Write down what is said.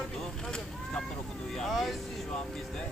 Kitaplar okuduğu yerdeyiz. Şu an biz de.